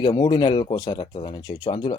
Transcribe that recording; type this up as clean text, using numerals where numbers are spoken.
3 నెలలకు ఒకసారి రక్తదానం చేయొచ్చు. అందులో.